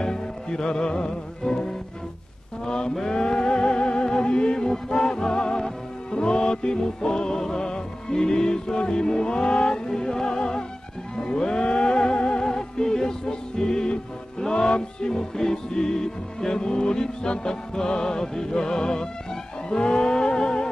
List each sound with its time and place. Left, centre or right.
0.0 s music: centre
2.6 s mantra: centre
2.9 s music: centre